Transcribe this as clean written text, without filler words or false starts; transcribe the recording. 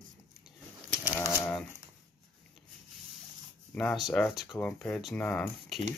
And nice article on page 9, Keith.